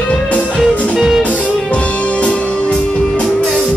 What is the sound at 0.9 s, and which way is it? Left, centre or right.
Music, centre.